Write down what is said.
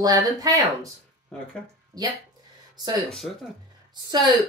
11 pounds. Okay. Yep. So That's it then. So.